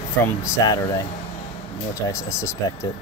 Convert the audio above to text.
From Saturday, which I suspected.